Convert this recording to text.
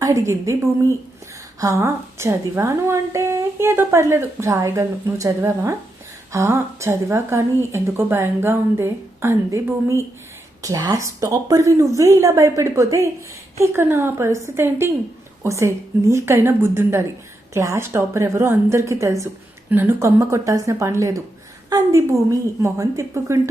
అడిగింది భూమి. హా చదివాను అంటే ఏదో పర్లేదు రాయగలను. నువ్వు చదివావా? హా చదివా, కానీ ఎందుకో భయంగా ఉందే అంది భూమి. క్లాస్ టాపర్వి నువ్వే ఇలా భయపడిపోతే ఇక నా పరిస్థితి ఏంటి? ఒసే నీకైనా బుద్ధుండాలి. క్లాస్ టాపర్ ఎవరో అందరికీ తెలుసు, నన్ను కమ్మ కొట్టాల్సిన పని లేదు అంది భూమి మొహం తిప్పుకుంటూ.